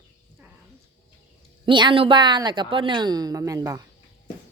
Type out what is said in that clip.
สาม มีอนุบาลแล้วก็ ป.1 บ่แม่นบ่?